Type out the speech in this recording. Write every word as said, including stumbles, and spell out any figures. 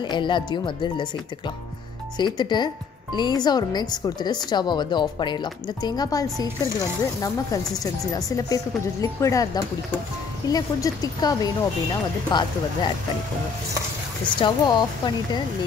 எல்லாத்தையும் வந்து இதில் சேர்த்துக்கலாம். சேர்த்துட்டு லேசாக ஒரு மிக்ஸ் கொடுத்துட்டு ஸ்டவ்வை வந்து ஆஃப் பண்ணிடலாம். இந்த தேங்காய் பால் சேர்க்குறது வந்து நம்ம கன்சிஸ்டன்சி தான். சில பேருக்கு கொஞ்சம் லிக்விடாக இருந்தால் பிடிக்கும், இல்லை கொஞ்சம் திக்காக வேணும் அப்படின்னா வந்து பார்த்து வந்து ஆட் பண்ணிக்கோங்க. ஸ்டவ்வை ஆஃப் பண்ணிவிட்டு.